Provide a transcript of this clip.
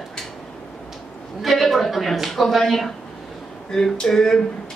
¿Qué le proponemos, compañero?